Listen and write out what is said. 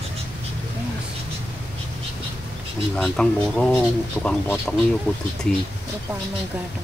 Wis. Ganteng burung, tukang potong ya kudu di Rupane ganteng.